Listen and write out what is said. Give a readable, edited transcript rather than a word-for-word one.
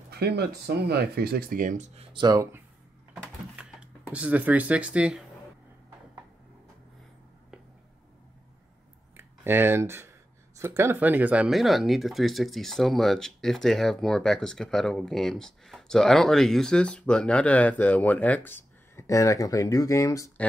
Pretty much some of my 360 games. So this is the 360. And it's kind of funny because I may not need the 360 so much if they have more backwards compatible games. So I don't really use this, but now that I have the 1X and I can play new games.